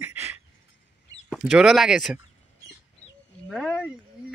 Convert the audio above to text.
जोरो लागे छै। नहीं।